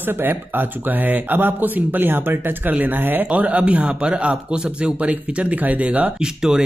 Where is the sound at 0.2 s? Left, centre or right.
Right.